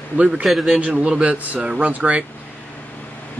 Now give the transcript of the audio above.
Lubricated the engine a little bit, so it runs great.